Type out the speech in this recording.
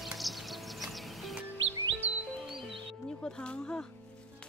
你喝汤哈。